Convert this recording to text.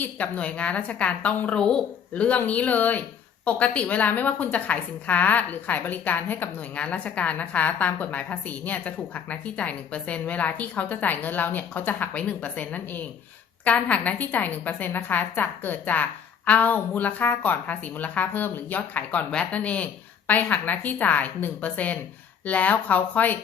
กับหน่วยงานราชการต้องรู้เรื่องนี้เลย ปกติเวลาไม่ว่าคุณจะขายสินค้าหรือขายบริการให้กับหน่วยงานราชการนะคะ ตามกฎหมายภาษีเนี่ยจะถูกหักหน้าที่จ่าย 1%เวลาที่เขาจะจ่ายเงินเราเนี่ยเขาจะหักไว้ 1%นั่นเอง การหักหน้าที่จ่าย 1%นะคะ จะเกิดจากเอามูลค่าก่อนภาษีมูลค่าเพิ่มหรือยอดขายก่อนแวตนั่นเอง ไปหักหน้าที่จ่าย 1%แล้วเขาค่อย